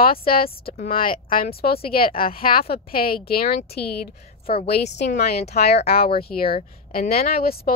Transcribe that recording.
Processed I'm supposed to get a half a pay guaranteed for wasting my entire hour here. And then I was supposed